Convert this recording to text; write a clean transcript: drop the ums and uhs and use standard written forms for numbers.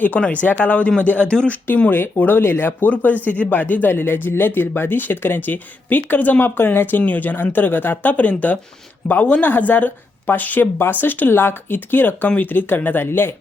19 या कालावधीमध्ये अतिवृष्टीमुळे ओढवलेल्या पूर परिस्थितीत बाधित झालेल्या जिल्ह्यातील बाधित शेतकऱ्यांचे पीक कर्ज माफ करण्याचे नियोजन अंतर्गत आतापर्यंत 52,562 लाख इतकी रक्कम वितरित करण्यात आलेली आहे.